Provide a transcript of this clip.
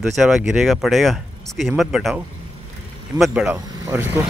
दो चार बार गिरेगा पड़ेगा, उसकी हिम्मत बढ़ाओ, हिम्मत बढ़ाओ और उसको।